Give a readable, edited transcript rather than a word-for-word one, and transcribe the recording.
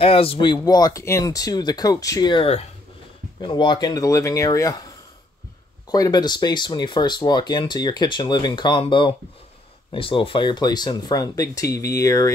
As we walk into the coach here, I'm going to walk into the living area. Quite a bit of space when you first walk into your kitchen living combo. Nice little fireplace in the front, big TV area.